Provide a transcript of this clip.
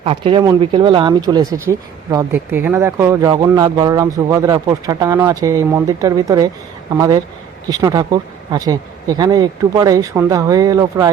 আজকে যেমন বিকেলবেলা আমি চলে এসেছি রথ দেখতে। এখানে দেখো জগন্নাথ, বলরাম, সুভদ্রার পোস্টার টাঙানো আছে। এই মন্দিরটার ভিতরে আমাদের কৃষ্ণ ঠাকুর আছে। এখানে একটু পরেই সন্ধ্যা হয়ে এলো প্রায়।